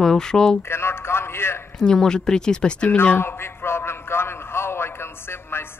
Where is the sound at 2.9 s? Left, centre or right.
Left.